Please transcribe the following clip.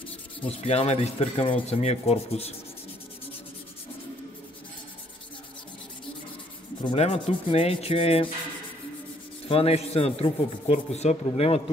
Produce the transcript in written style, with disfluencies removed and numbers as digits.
Успяваме да изтъркаме от самия корпус. Проблема тук не е, че това нещо се натрупва по корпуса, проблема тук